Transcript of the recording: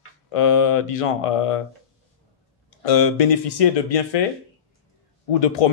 Disons, bénéficier de bienfaits ou de promesses.